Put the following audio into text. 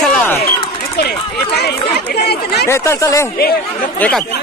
चला. ए, चल चल, ए. एका.